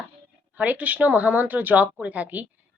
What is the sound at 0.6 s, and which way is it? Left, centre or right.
A woman's voice, right.